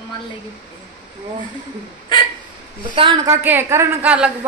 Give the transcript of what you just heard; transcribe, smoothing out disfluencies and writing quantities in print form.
बतान का के, करण का अलग।